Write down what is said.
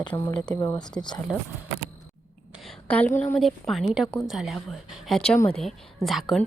त्याच्यामुळे ते व्यवस्थित झालं. कालवणामध्ये पाणी टाकून झाल्यावर ह्याच्यामध्ये झाकण.